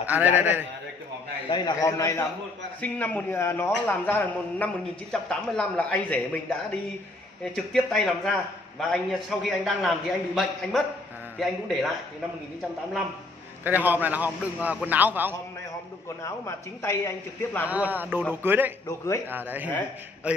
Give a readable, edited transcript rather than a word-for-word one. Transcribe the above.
À đây đây đây. Đây là hòm này là sinh năm nó làm ra là năm 1985, là anh rể mình đã đi trực tiếp tay làm ra, và anh sau khi anh đang làm thì anh bị bệnh, anh mất. Thì anh cũng để lại thì năm 1985. Cái này hòm này là hòm đựng quần áo phải không? Hòm này hòm đựng quần áo mà chính tay anh trực tiếp làm luôn. Đồ cưới đấy. Đồ cưới. À đấy.